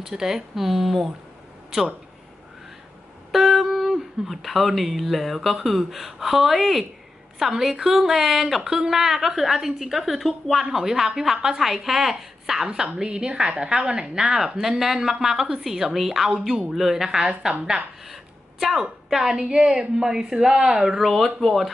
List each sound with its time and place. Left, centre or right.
0.0 s speech: centre
3.3 s speech: centre
13.0 s speech: right
17.2 s a woman's voice: right
18.6 s a woman's voice: centre
21.0 s speech: centre